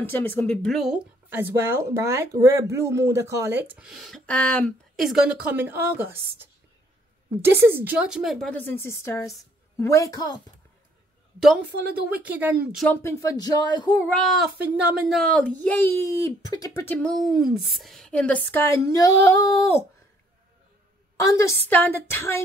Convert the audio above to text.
It's going to be blue as well, right? Rare blue moon, they call it. Is going to come in August. This is judgment, brothers and sisters. Wake up. Don't follow the wicked and jumping for joy. Hurrah, phenomenal. Yay, pretty, pretty moons in the sky. No. Understand the time.